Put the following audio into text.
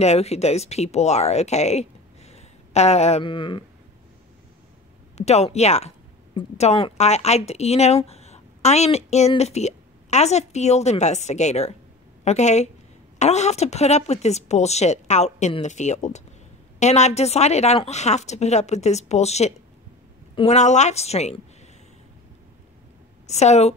Know who those people are, okay? Don't, I, you know, I am in the field as a field investigator, okay? I don't have to put up with this bullshit out in the field. And I've decided I don't have to put up with this bullshit when I live stream. So.